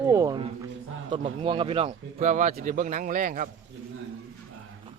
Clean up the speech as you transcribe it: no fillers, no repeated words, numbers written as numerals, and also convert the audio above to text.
ต้นหมกม่วงครับพี่น้อง เพื่อว่าจะได้เบิ่งหนังแรงครับ ทีมงาน